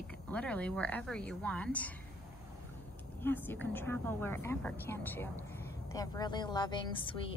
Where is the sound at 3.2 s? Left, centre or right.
Centre.